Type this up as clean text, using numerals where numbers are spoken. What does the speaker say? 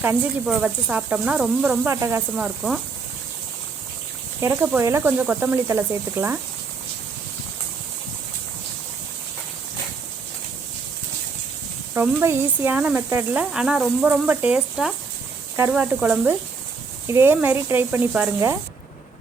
கஞ்சிக்கு வச்சு சாப்பிட்டோம்னா ரொம்ப ரொம்ப அட்டகாசமாக இருக்கும். இறக்க போயில கொஞ்சம் கொத்தமல்லி தழை சேர்த்துக்கலாம். ரொம்ப ஈஸியான மெத்தடில் ஆனால் ரொம்ப ரொம்ப டேஸ்ட்டாக கருவாட்டு குழம்பு இதே மாதிரி ட்ரை பண்ணி பாருங்கள்.